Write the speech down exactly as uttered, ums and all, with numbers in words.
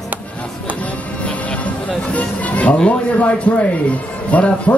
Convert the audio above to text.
A lawyer by trade, but a